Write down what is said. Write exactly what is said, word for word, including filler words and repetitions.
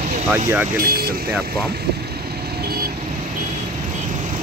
आइए आगे लेके चलते हैं आपको हम।